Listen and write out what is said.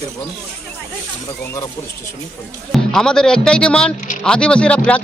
বন্ধ আমরা গঙ্গারামপুর স্টেশনে করি। আমাদের একটাই ডিমান্ড, আদিবাসীরা।